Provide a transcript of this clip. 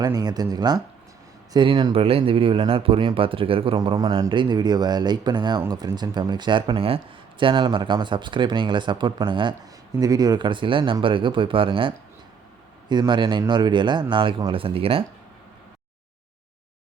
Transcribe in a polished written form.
நீங்கள் தெரிஞ்சுக்கலாம். சரி நண்பர்களே, இந்த வீடியோ இல்லைனா பொறுமையாக பார்த்துட்டு இருக்கிறதுக்கு ரொம்ப ரொம்ப நன்றி. இந்த வீடியோவை லைக் பண்ணுங்கள், உங்கள் ஃப்ரெண்ட்ஸ் அண்ட் ஃபேமிலிக்கு ஷேர் பண்ணுங்கள். சேனலை மறக்காமல் சப்ஸ்கிரைப் பண்ணி எங்களை சப்போர்ட் பண்ணுங்கள். இந்த வீடியோட கடைசியில் நம்பருக்கு போய் பாருங்கள். இது மாதிரியான இன்னொரு வீடியோவில் நாளைக்கு உங்களை சந்திக்கிறேன்.